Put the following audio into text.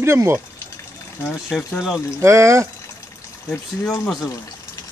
Biliyor musun? Ha, şeftali al dedim. He. Hepsini olmasa bana.